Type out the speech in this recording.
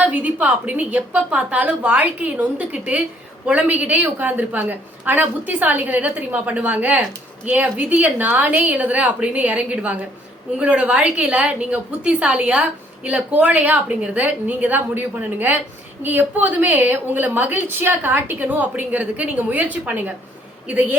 விதிப்பா அப்படின்னு எப்ப பார்த்தாலும் வாழ்க்கையை நொந்துக்கிட்டு புலம்பிக்கிட்டே உட்கார்ந்துருப்பாங்க. ஆனா புத்திசாலிகள் என்ன தெரியுமா பண்ணுவாங்க? என் விதியை நானே எழுதுறேன் அப்படின்னு இறங்கிடுவாங்க. உங்களோட வாழ்க்கையில நீங்க புத்திசாலியா இல்ல கோழையா அப்படிங்கறத நீங்க தான் முடிவு பண்ணணுங்க. இங்க எப்போதுமே உங்களை மகிழ்ச்சியா காட்டிக்கணும் அப்படிங்கிறதுக்கு நீங்க முயற்சி பண்ணுங்க. இதை.